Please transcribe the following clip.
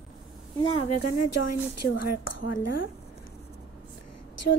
Now we're gonna join it to her collar. To